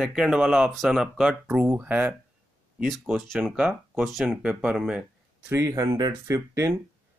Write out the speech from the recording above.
Second वाला option आपका true है इस क्वेश्चन का क्वेश्चन पेपर में। 315।